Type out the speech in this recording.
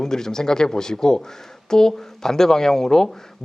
부분들이 좀 생각해 보시고 또 반대 방향으로.